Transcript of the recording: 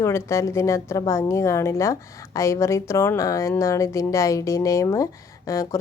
കൊടുത്താൽ ഇതിനത്ര ഭംഗി കാണില്ല. ഐവറി ത്രോൺ എന്നാണ് ഇതിന്റെ ID name.